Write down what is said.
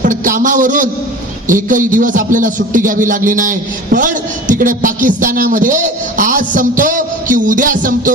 पण कामावरून एकही दिवस आपल्याला सुट्टी घ्यावी लागली नाही. पण तिकडे पाकिस्तानामध्ये आज संपतो की उद्या संपतो.